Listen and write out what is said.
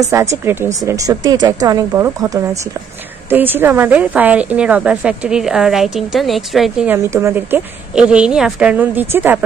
Such a great incident. সত্যি এটা একটা অনেক বড় ঘটনা ছিল। তো এই ছিল আমাদের fire in a rubber ফ্যাক্টরির রাইটিংটা। নেক্সট রাইটিং আমি তোমাদেরকে এ রেইনি আফটারনুন দিচ্ছি, তারপর।